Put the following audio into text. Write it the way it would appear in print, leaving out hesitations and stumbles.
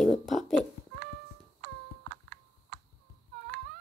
With Pop It.